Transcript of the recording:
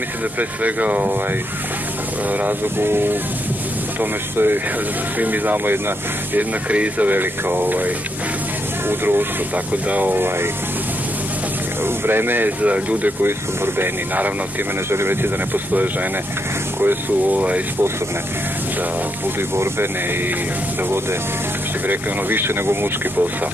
Mislim da je pre svega razlog u tome što je, svi mi znamo, jedna kriza velika u društvu, tako da vreme je za ljude koji su borbeni. Naravno, time ne želim reći da ne postoje žene koje su sposobne da budu i borbene i da vode, što bi rekli, ono više nego muški posao.